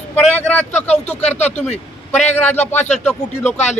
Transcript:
प्रयागराजचं कौतुक करता तुम्ही, प्रयागराजला 65 कोटी लोक आले.